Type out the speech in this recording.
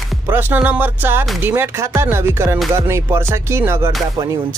प्रश्न number 4, demat खाता नवीकरण गर्नै पर्छ कि नगर्दा पनि हुन्छ?